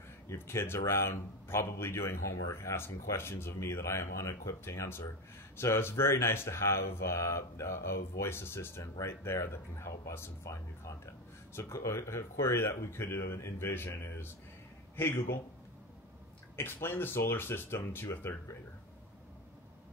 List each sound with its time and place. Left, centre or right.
0.3 s a man's voice: left
11.5 s a man's voice: left
16.5 s a man's voice: left